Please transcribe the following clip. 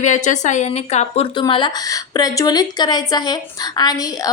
दिव्याच्या साहाय्याने कापूर तुम्हाला प्रज्वलित करायचा आहे आणि.